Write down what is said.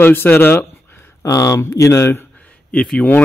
Setup. You know, if you want